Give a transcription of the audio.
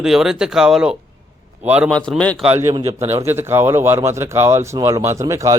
ఎవరైతే కావాలో వారు మాత్రమే కాల్ చేయమని చెప్తాను. ఎవరికైతే కావాలో వారు మాత్రమే, కావాల్సిన వాళ్ళు మాత్రమే కాల్.